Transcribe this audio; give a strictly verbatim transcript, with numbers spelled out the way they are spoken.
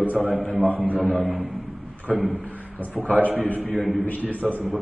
Zeit mehr machen, sondern können das Pokalspiel spielen. Wie wichtig ist das im